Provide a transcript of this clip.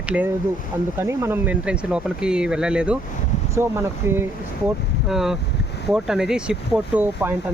లేదు, అందుకని మనం ఎంట్రన్స్ లోపలికి వెళ్ళలేదు. సో మనకి పోర్ట్ అనేది ship port point.